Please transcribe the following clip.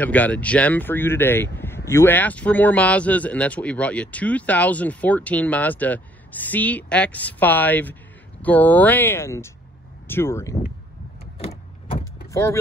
I've got a gem for you today. You asked for more Mazdas, and that's what we brought you. 2014 Mazda CX-5 Grand Touring. Four-wheel.